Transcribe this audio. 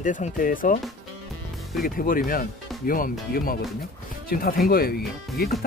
된 상태에서 그렇게 돼버리면 위험하거든요. 지금 다 된 거예요. 이게 끝.